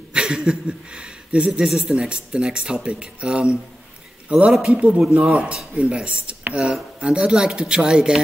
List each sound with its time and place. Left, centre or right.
0.1 s speech: centre